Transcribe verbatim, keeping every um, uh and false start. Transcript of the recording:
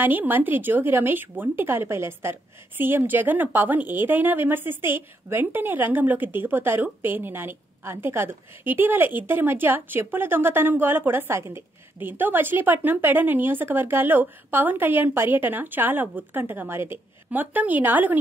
అని మంత్రి జోగి రమేష్ ఒంటి కాలుపై లేస్తారు. సీఎం జగన్ను పవన్ ఏదైనా విమర్శిస్తే వెంటనే రంగంలోకి దిగిపోతారు పేర్ని నాని. అంతేకాదు, ఇటీవల ఇద్దరి మధ్య చెప్పుల దొంగతనం గోల కూడా సాగింది. దీంతో మచిలీపట్నం, పెడన నియోజకవర్గాల్లో పవన్ కళ్యాణ్ పర్యటన చాలా ఉత్కంఠగా మారింది. మొత్తం ఈ నాలుగు.